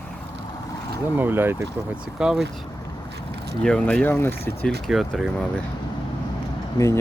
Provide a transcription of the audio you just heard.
Замовляйте, кого цікавить. Є в наявності, тільки отримали.